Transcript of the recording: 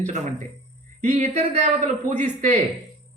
అంటే ఈ ఇతర దేవతలు పూజిస్తే.